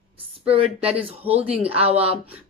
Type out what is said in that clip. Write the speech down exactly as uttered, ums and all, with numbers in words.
spirit that is holding our